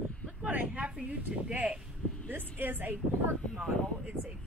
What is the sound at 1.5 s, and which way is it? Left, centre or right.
Speech, right.